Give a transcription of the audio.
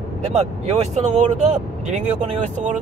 で、まあ、洋室のウォールドは、リビング横の洋室ウォール。